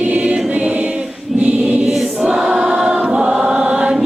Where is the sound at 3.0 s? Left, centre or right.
Right.